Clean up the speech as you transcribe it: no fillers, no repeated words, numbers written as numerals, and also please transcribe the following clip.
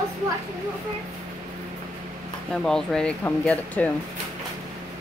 Watching over. Snowball's ready to come get it too.